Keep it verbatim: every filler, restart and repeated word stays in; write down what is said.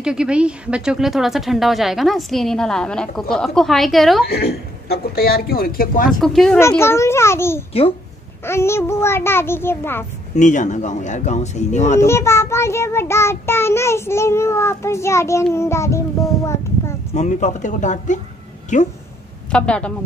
क्योंकि भाई बच्चों के लिए थोड़ा सा ठंडा हो जाएगा ना, इसलिए नहीं नहलाया मैंने। आपको को आपको हाई करो। आपको तैयार क्यों रखी है आपको? क्यों रेडी हो जा रही? क्यों? अन्नी बुआ दादी के पास। नहीं जाना गाँव यार, गाँव सही नहीं वहाँ तो। मम्मी पापा जब डांटता है ना, इसलिए मैं वापस जा रही हूँ दादी बुआ के पास। मम्मी पापा तेरे को डांटते क्यों? कब डांटा मम्मी?